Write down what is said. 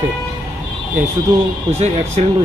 শুধু কইছে অ্যাক্সিডেন্ট।